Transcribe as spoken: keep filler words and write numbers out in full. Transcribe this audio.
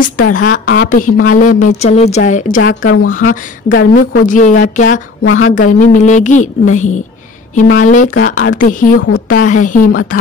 इस तरह आप हिमालय में चले जाए जाकर वहाँ गर्मी खोजिएगा, क्या वहाँ गर्मी मिलेगी? नहीं। हिमालय का अर्थ ही होता है हिम अर्थात।